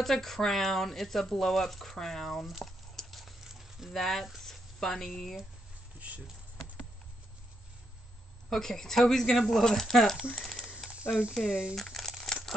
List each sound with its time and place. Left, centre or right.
0.0 s speech: centre
4.5 s a sound: centre
5.9 s speech: right
8.5 s speech: centre
11.4 s speech: centre
11.7 s crumpling: centre